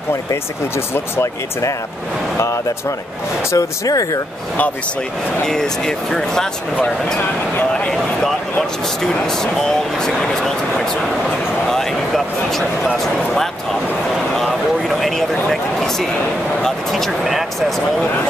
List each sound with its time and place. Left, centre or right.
0.9 s speech: left
3.5 s speech: left
5.4 s speech: centre
9.0 s speech: centre
11.7 s speech: centre
14.9 s a man's voice: centre